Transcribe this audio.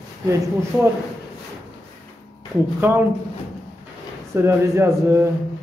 Deci ușor, cu calm, se realizează.